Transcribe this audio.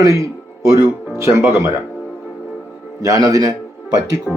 ഒരു ചെമ്പകമരം. ഞാനതിനെ പറ്റിക്കൂടി.